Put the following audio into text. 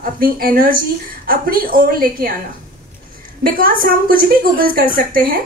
अपनी एनर्जी अपनी ओर लेके आना, because हम कुछ भी गूगल कर सकते हैं।